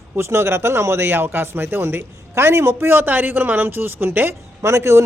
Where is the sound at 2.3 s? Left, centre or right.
Right.